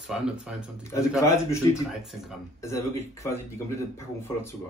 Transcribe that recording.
222 Also quasi besteht die 13 Gramm. Das ist ja wirklich quasi die komplette Packung voller Zucker.